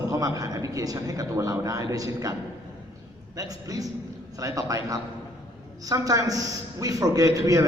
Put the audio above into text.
เข้ามาผ่านแอปพลิเคชันให้กับตัวเราได้ด้วยเช่นกัน Next, please. สไลด์ต่อไปครับ Sometimes we forget we have